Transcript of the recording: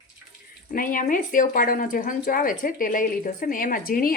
અને અહીંયા મેં સેવ પાડવાનો જે હંચો આવે છે તે લઈ લીધો છે ને એમાં ઝીણી.